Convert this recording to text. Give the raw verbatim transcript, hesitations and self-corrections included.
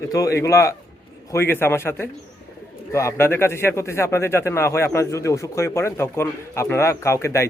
তো এগুলা হয়ে গেছে আমার সাথে। তো আপনাদের কাছে শেয়ার করতেছি, আপনাদের যাতে না হয়। আপনারা যদি অসুখ হয়ে পড়েন তখন আপনারা কাউকে দায়িত্ব।